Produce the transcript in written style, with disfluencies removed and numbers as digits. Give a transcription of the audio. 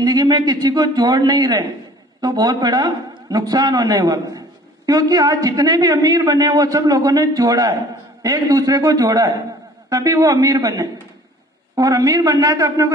जिंदगी में किसी को जोड़ नहीं रहे तो बहुत बड़ा नुकसान होने वाला है, क्योंकि आज जितने भी अमीर बने वो सब लोगों ने जोड़ा है, एक दूसरे को जोड़ा है, तभी वो अमीर बने। और अमीर बनना है तो अपने को।